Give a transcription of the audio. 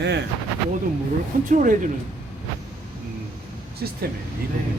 모든 물을 컨트롤해주는 시스템이에요. 이 부분.